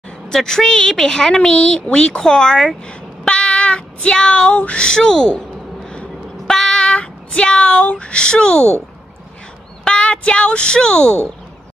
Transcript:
The tree behind me we call 芭蕉树。芭蕉树，芭蕉树。